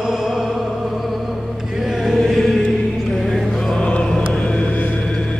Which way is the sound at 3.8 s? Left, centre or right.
Centre.